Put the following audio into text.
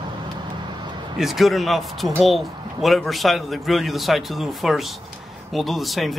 It's good enough to hold whatever side of the grill you decide to do first. We'll do the same thing.